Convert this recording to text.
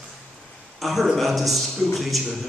I heard about this school teacher.